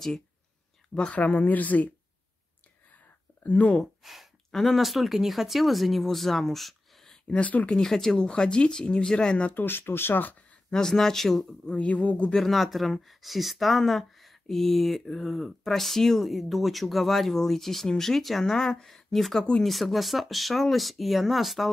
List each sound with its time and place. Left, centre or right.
1.1 s speech: left
3.4 s speech: left
4.0 s speech: centre
7.3 s speech: left
7.7 s speech: centre
9.5 s speech: left
10.7 s speech: centre
11.7 s speech: left
12.4 s speech: centre